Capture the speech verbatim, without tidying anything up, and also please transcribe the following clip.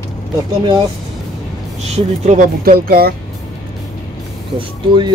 Natomiast trzylitrowa butelka kosztuje.